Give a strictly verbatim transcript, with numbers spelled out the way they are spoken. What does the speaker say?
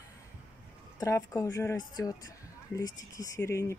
Травка уже растет, листики сирени.